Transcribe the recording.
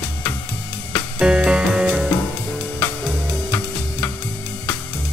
(no speech)